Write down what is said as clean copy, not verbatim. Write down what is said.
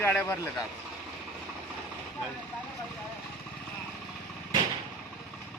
गाड्या भरल्यात आज.